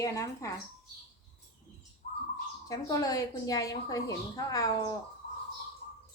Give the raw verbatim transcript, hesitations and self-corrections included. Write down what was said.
น้ำค่ะ ฉันก็เลยคุณยายยังเคยเห็นเขาเอา